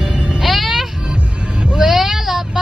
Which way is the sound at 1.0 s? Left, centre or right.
Right.